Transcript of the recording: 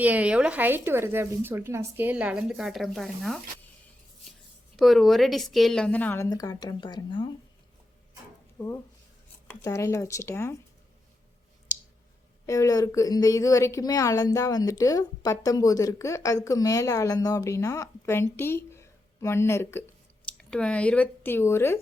எவ்வளோ ஹைட் வருது அப்படின்னு சொல்லிட்டு நான் ஸ்கேலில் அளந்து காட்டுறேன் பாருங்கள். இப்போ ஒரு அடி ஸ்கேலில் வந்து நான் அளந்து காட்டுறேன் பாருங்கள். இப்போது தரையில் வச்சுட்டேன். எவ்வளோ இருக்குது? இந்த இது வரைக்குமே அளந்தால் வந்துட்டு 19 இருக்குது. அதுக்கு மேலே அளந்தோம் அப்படின்னா 21 இருக்குது. 21.